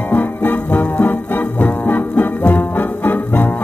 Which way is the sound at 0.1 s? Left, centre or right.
Left.